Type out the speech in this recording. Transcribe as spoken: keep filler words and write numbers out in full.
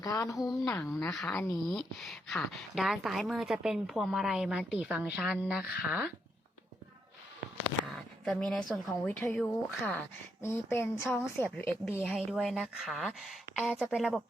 ก้านหุ้มหนังนะคะ อันนี้ค่ะ ด้านซ้ายมือจะเป็นพวงมาลัย multifunction นะคะ ค่ะจะมีในส่วนของวิทยุค่ะ มีเป็นช่องเสียบ ยู เอส บี ให้ด้วยนะคะ แอร์จะเป็นระบบ